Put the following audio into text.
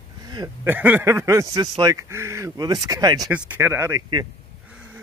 And everyone's just like, will this guy just get out of here?